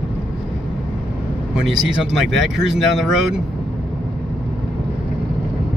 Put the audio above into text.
When you see something like that cruising down the road,